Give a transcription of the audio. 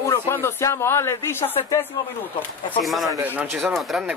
Uno quando siamo al 17° minuto. Sì, ma non ci sono tranne.